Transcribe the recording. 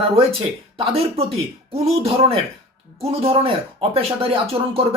রয়েছে তাদের প্রতি কোনো ধরনের অপেশাদারি আচরণ করবে।